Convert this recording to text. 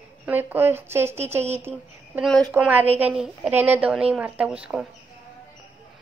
मेरे को चेस्टी चाहिए थी, पर मैं उसको मारेगा नहीं, रहने दो, नहीं मारता उसको।